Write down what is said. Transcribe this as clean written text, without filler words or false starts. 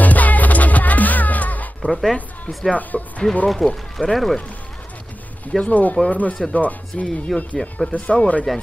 Проте, після півроку перерви я знову повернувся до цієї гілки ПТСАУ радянської.